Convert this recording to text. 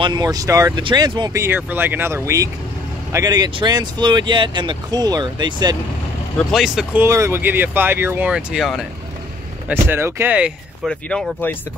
One more start. The trans won't be here for like another week. I gotta get trans fluid yet and the cooler. They said replace the cooler, we'll give you a 5-year warranty on it. I said okay, but if you don't replace the